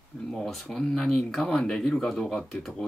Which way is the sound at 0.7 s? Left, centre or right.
Centre.